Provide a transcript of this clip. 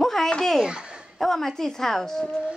Mo hide ɛwɔ Matisse house.